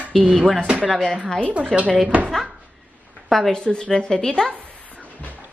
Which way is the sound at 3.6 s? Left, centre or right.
Centre.